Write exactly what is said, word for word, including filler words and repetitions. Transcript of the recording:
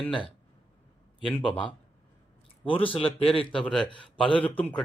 என்ன இன்பமா? ஒரு சில பேரைத் தவிர பலருக்கும்.